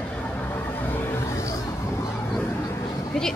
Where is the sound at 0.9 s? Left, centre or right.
Left.